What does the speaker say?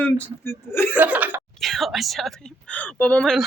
Çok kötü. Aşağıdayım. Babam.